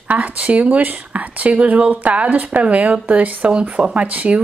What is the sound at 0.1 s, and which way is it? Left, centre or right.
Speech, right.